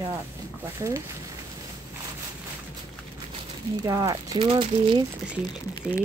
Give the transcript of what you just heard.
Got some clickers. We got two of these, as you can see.